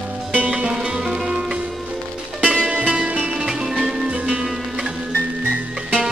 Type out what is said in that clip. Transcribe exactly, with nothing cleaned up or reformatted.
(no speech)